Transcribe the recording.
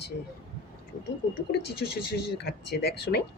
ছোট কুটু করে চিচু চিচু খাচ্ছে, দেখ শুনে।